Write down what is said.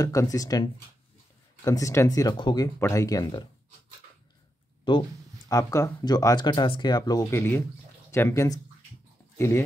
Consistency रखोगे पढ़ाई के अंदर। तो आपका जो आज का टास्क है आप लोगों के लिए, चैम्पियंस के लिए।